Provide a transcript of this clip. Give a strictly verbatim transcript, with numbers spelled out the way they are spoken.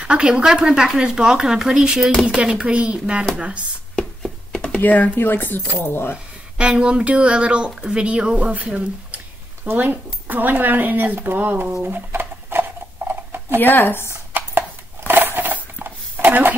Okay, we're gonna put him back in his ball because I'm pretty sure he's getting pretty mad at us. Yeah, he likes his ball a lot. And we'll do a little video of him rolling, crawling around in his ball. Yes. Okay.